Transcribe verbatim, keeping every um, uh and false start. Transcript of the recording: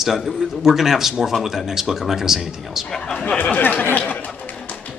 Done. We're gonna have some more fun with that next book. I'm not gonna say anything else.